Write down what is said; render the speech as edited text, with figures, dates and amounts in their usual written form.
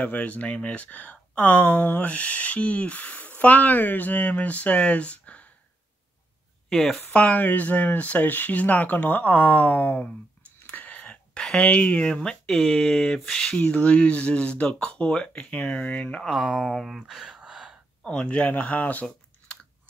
His name is. She fires him and says, yeah, fires him and says she's not gonna pay him if she loses the court hearing on Jenna Hassel.